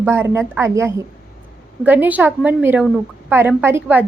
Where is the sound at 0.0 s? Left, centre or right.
Centre.